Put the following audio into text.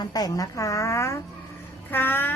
แต่งนะคะ ค่ะ